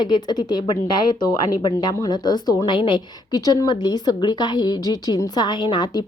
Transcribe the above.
लगेच तिथे बंड्या येतो आणि बंड्या म्हणत असतो, नाही नाही, किचनमधली सगळी काही जी चिंच आहे ना ती.